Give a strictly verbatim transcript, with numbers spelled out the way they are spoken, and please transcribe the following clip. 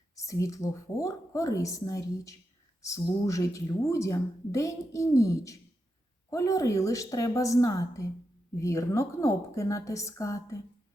Світлофор корисна річ, служить людям день і ніч. Кольори лиш треба знати, вірно кнопки натискати.